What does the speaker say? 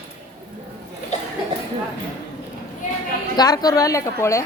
गार करू राहिल्या का पोळ्या?